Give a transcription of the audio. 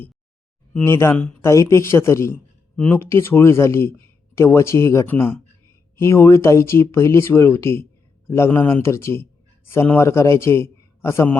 निदान ताईपेक्षा तरी. नुकतीच होळी झाली तेव्हाची ही घटना. ही होळी ताईची पहिलीच वेळ होती लग्नानंतरची. सणवार करायचे असा.